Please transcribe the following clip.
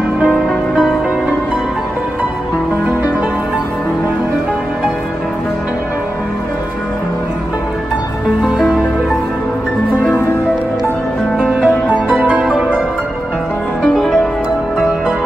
(no speech)